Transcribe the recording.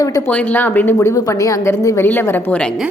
விட்டு போயிடலாம் அப்படின்னு முடிவு பண்ணி அங்கிருந்து வெளியில வர போறாங்க.